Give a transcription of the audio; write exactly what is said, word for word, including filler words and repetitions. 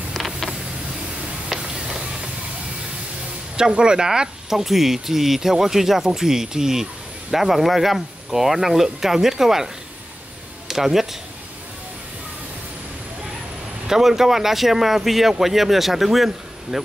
Trong các loại đá phong thủy thì theo các chuyên gia phong thủy thì đá vàng la găm có năng lượng cao nhất các bạn ạ. Cao nhất. Cảm ơn các bạn đã xem video của anh em nhà sàn Tây Nguyên. Nếu